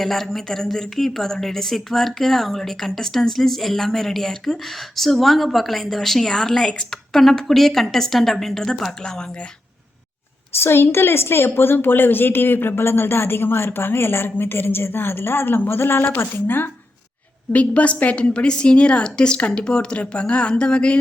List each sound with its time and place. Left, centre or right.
0.0 s a woman's voice: centre
10.6 s a woman's voice: left
17.5 s a woman's voice: left